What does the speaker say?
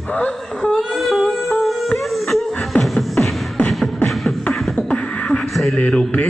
Say little bitch.